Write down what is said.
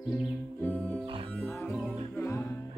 I won't cry.